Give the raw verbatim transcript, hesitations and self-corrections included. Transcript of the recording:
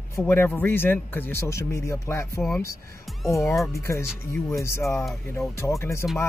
for whatever reason, 'cause your social media platforms, or because you was, uh, you know, talking to somebody.